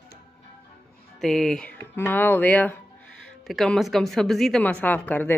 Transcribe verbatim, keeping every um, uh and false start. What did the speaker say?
ते माँ होवे आ ते कम अज़ कम सब्जी ते माँ साफ कर दे।